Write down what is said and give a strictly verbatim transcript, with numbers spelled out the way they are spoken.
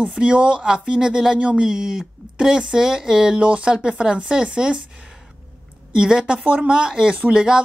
Sufrió a fines del año mil trece en los Alpes franceses, y de esta forma eh, su legado.